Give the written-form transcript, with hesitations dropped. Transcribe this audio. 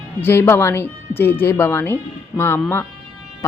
జై భవానీ, జై జై భవానీ. మా అమ్మ.